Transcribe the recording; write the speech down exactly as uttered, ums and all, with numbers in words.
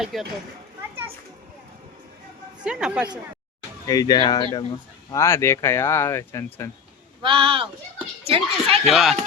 ગયો તો શેના પાછળ? એ જાય આડામાં. હા, દેખાય, આ આવે છન છન. વાવ, જેમ કે જો આ.